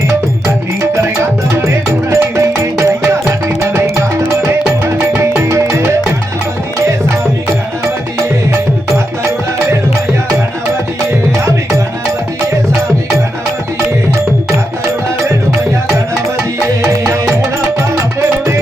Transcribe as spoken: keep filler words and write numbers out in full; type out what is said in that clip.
தண்ணிக்கரை காத்தவனே குணநிதியே, ஐயா தண்ணிக்கரை காத்தவனே குணநிதியே. கணபதியே சாமி கணபதியே, காத்தருள வேணுமையா கணபதியே. சாமி கணபதியே சாமி கணபதியே, காத்தருள வேணுமையா கணபதியே. மூலப்பரம்பொருளே.